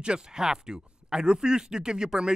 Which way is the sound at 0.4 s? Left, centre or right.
Right.